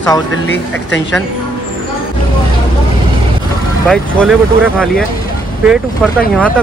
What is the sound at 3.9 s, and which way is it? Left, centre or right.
Speech, centre.